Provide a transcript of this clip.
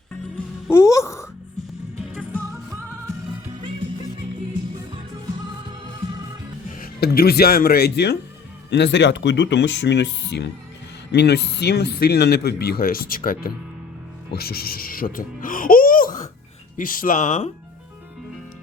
Ух! Так, друзі, I'm ready. На зарядку йду, тому що мінус 7. Мінус 7 сильно не побігаєш. Чекайте. Ой, що це? Ух! Пішла.